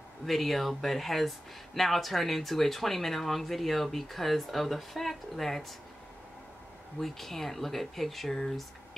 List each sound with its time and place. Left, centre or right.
0.2 s speech: centre
7.0 s speech: centre